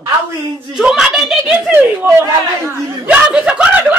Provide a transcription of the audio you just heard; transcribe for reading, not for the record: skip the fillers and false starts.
Awinji. Chuma bende giting'o. Jogi to koro dwa.